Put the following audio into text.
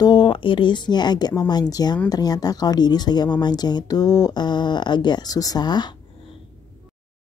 Itu irisnya agak memanjang, ternyata kalau diiris agak memanjang itu agak susah.